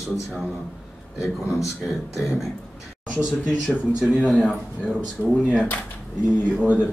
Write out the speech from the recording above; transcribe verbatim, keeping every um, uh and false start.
Socijalno-ekonomske teme. Što se tiče funkcioniranja Europske unije i ove.